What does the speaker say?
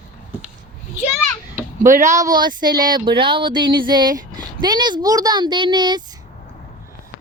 Bravo Asel'e, bravo Deniz'e. Deniz buradan Deniz.